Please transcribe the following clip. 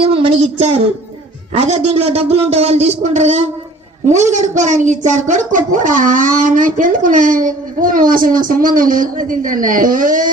మనకి ఇచ్చారు. అదే దీంట్లో డబ్బులు ఉంటే వాళ్ళు తీసుకుంటారుగా. మూతి కడుక్కోవడానికి ఇచ్చారు, కడుక్కో పోరా. నాకెందుకు? పోను, అసలు నాకు సంబంధం లేదు. ఆలోచించండి. ఏ.